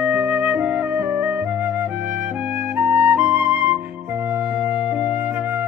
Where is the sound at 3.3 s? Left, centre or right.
Right.